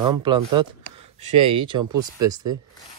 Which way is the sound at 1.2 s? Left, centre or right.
Right.